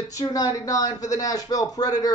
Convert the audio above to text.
299 for the Nashville Predators.